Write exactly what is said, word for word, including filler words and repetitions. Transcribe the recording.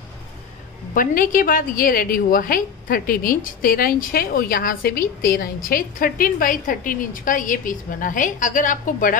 बनने के बाद ये रेडी हुआ है थर्टीन इंच, तेरह इंच है और यहाँ से भी तेरह इंच है। Thirteen by thirteen inch का ये पीस बना है। अगर आपको बड़ा